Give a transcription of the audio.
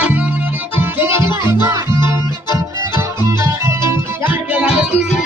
Joget juga, come on. Jangan joget atas.